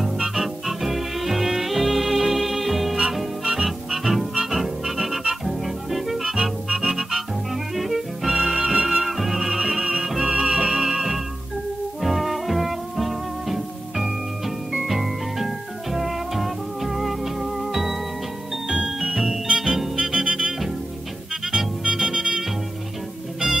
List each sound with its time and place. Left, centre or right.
0.0 s music: centre
10.1 s music: right
10.5 s music: centre